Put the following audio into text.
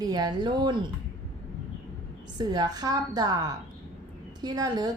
เหรียญรุ่น เสือคาบดาบ ที่ระลึก